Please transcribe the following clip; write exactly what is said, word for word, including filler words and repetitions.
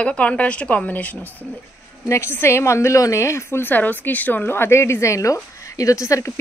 Contrast combination వస్తుంది. Next same అందులోనే full Swarovski స్టోన్లో అదే డిజైన్లో ఇది వచ్చేసరికి.